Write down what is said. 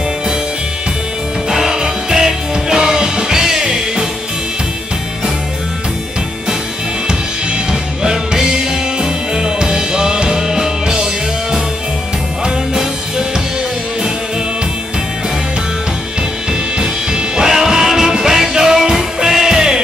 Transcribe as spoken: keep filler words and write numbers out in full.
I'm a backdoor man. Let me don't know, but a little girl understand. Well, I'm a backdoor man.